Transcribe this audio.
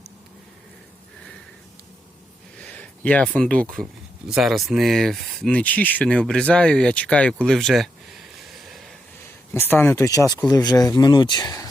Я фундук зараз не чищу, не обрізаю. Я чекаю, коли вже настане той час, коли вже минуть.